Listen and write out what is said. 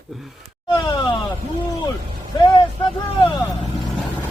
하나, 둘, 셋, 스타트!